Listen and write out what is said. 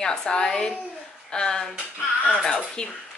Outside. I don't know. He